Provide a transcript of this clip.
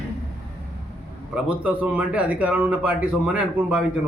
ప్రభుత్వ సొమ్ము అంటే అధికారంలో ఉన్న పార్టీ సొమ్ము అని అనుకుని భావించాను.